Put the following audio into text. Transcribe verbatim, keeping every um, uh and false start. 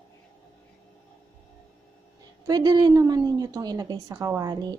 Pwede rin naman ninyo itong ilagay sa kawali.